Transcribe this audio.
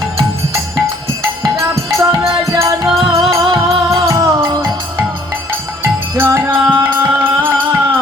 প্রাপ্তমে যেন।